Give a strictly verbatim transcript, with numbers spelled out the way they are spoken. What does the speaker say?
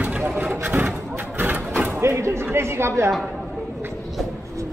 J C, J C, J C, kabla.